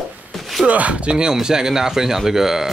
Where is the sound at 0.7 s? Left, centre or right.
Right.